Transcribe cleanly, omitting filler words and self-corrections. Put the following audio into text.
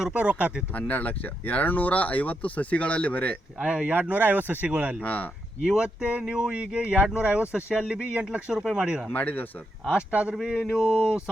ರೂಪಾಯಿ ರೊಕ್ಕ ಆತಿತ್ತು. 12 ಲಕ್ಷ, 250 ಸಸಿಗಳಲ್ಲಿ ಬರೇ. 250 ಸಸಿಗಳಲ್ಲಿ. ಇವತ್ತೇ ನೀವು ಈಗ 250 ಸಸಿಯಲ್ಲಿ ಬಿ 8 ಲಕ್ಷ ರೂಪಾಯಿ ಮಾಡಿರ. ಮಾಡಿದೇವೆ ಸರ್. ಅಷ್ಟಾದ್ರೂ ಬಿ ನೀವು.